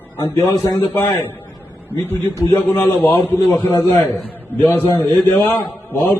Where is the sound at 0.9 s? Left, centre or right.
Left.